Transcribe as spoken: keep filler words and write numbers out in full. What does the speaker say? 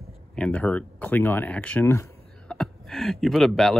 And her Klingon action. You put a battle.